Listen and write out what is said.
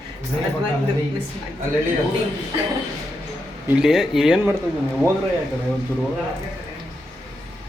ಅದು ಒಂದು ಮಿಸ್ ಮಾಡಿ. ಇಲ್ಲಿ ಏನು ಮಾಡ್ತಾ ಇದ್ದೀನಿ? ಹೋಗ್ರೆ ಆ ಕಡೆ ಒಂಚೂರು.